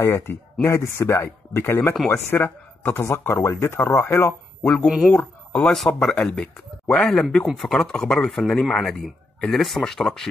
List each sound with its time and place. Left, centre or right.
0.0 s speech: left
4.3 s speech: centre
4.8 s speech: centre
5.1 s speech: centre